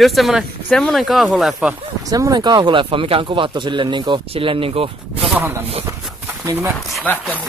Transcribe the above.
Just semmonen kauhuleffa, mikä on kuvattu sille niinku. Katohan tänne. Niinku ne lähtee.